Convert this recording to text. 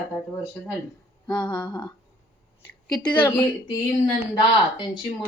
7-8 वर्ष झाली. हां हां हां किती जर तीन नंदा, त्यांची.